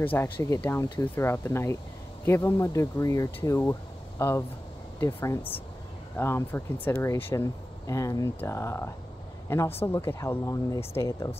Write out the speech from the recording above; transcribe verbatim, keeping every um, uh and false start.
Actually get down to throughout the night. Give them a degree or two of difference um, for consideration, and, uh, and also look at how long they stay at those.